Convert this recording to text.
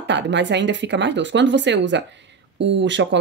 Mas ainda fica mais doce. Quando você usa o chocolate